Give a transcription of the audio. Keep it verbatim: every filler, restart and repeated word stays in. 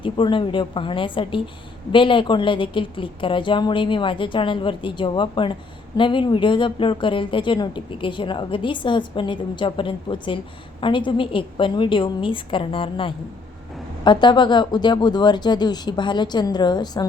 पूर्ण व्हिडिओ पाहण्यासाठी बेल आयकॉनला देखील क्लिक करा, ज्यामुळे मी माझ्या चॅनलवरती जेव्हा पण नवीन व्हिडिओज अपलोड करेल त्याचे नोटिफिकेशन अगदी सहजपणे तुमच्यापर्यंत पोचेल आणि तुम्ही एक पण व्हिडिओ मिस करणार नाही. आता बघा, उद्या बुधवारच्या दिवशी भालचंद्र.